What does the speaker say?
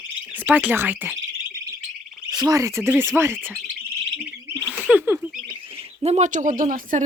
Спать лягайте. Сваряться, диви, сваряться. Нема чого до нас.